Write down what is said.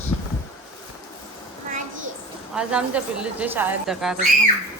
आज आमच्या पिल्लूच्या शाळेचा कार्यक्रम.